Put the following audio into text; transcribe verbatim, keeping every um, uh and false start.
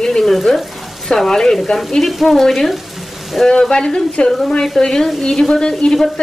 നിങ്ങൾക്ക് സവാള എടുക്കാം. ഇതിപ്പോ ഒരു വലുതും ചെറുതുമായിട്ടൊരു ഇരുപത് ഇരുപത്തി.